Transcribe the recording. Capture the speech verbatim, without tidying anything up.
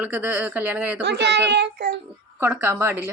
ഇത് കല്യാണം കഴിയാത്ത കുട്ടികൾക്ക് കൊടുക്കാൻ പാടില്ല.